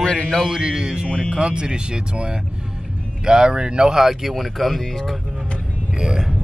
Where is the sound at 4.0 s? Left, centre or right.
Centre.